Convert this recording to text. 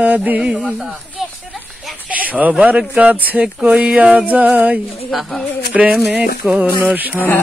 সবার কাছে কইয়া যাই প্রেমে কোনো।